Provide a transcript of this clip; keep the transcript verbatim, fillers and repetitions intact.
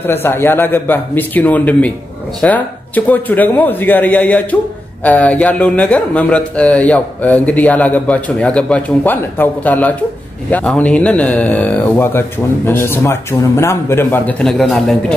እንዳትረሳ ያላገባህ ሚስኪኑ ወንድሜ። ችኮቹ ደግሞ እዚህ ጋር እያያችሁ ያለውን ነገር መምረጥ፣ ያው እንግዲህ ያላገባችሁ ነው፣ ያገባችሁ እንኳን ታውቁታላችሁ። አሁን ይሄንን ዋጋችሁን ስማችሁንም ምናምን በደንብ አድርገህ ትነግረናለህ እንግዲህ።